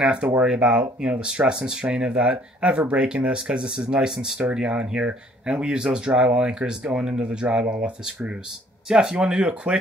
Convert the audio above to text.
Have to worry about, you know, the stress and strain of that ever breaking this, because this is nice and sturdy on here, and we use those drywall anchors going into the drywall with the screws. So yeah, if you want to do a quick